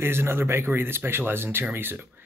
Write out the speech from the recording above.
Is another bakery that specializes in tiramisu.